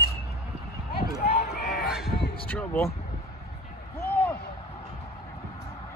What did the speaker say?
It's trouble.